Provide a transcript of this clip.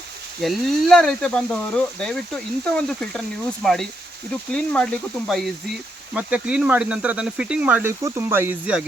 ಎಲ್ಲ ರೈತ ಬಾಂಧವರು ದಯವಿಟ್ಟು ಇಂಥ ಒಂದು ಫಿಲ್ಟರ್ನ ಯೂಸ್ ಮಾಡಿ. ಇದು ಕ್ಲೀನ್ ಮಾಡಲಿಕ್ಕೂ ತುಂಬ ಈಸಿ ಮತ್ತು ಕ್ಲೀನ್ ಮಾಡಿದ ನಂತರ ಅದನ್ನು ಫಿಟ್ಟಿಂಗ್ ಮಾಡಲಿಕ್ಕೂ ತುಂಬ ಈಸಿ ಆಗಿದೆ.